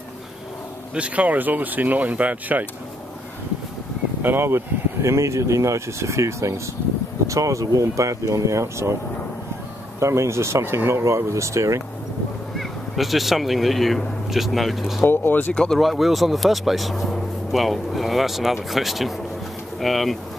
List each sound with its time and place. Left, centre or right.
0.9 s speech: right
4.2 s speech: right
9.9 s speech: right
12.5 s speech: centre
15.0 s speech: left
15.5 s speech: centre
15.8 s speech: centre